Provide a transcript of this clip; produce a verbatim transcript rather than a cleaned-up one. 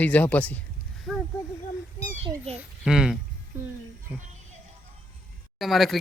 થઈ જાય પછી. હમ. તમારે.